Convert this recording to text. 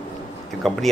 Company.